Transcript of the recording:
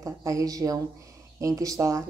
A região em que está.